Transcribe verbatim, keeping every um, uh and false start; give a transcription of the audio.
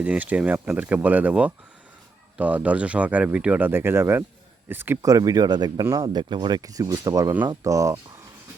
জিনিসটি আমি আপনাদেরকে বলে দেব। তো ধৈর্য সহকারে ভিডিওটা দেখে যাবেন, স্কিপ করে ভিডিওটা দেখবেন না, দেখলে পরে কিছু বুঝতে পারবেন না। তো।